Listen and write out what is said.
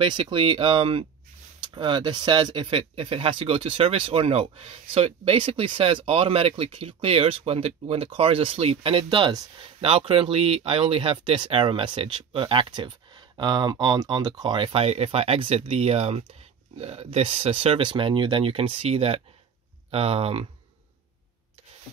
Basically, this says if it has to go to service or no. So it basically says automatically clears when the car is asleep, and it does. Now currently I only have this error message active on the car. If I exit the this service menu, then you can see that.